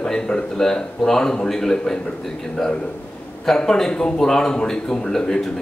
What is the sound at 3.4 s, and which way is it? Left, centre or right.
A man's voice, centre.